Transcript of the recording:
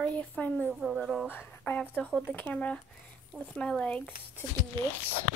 Sorry if I move a little. I have to hold the camera with my legs to do this.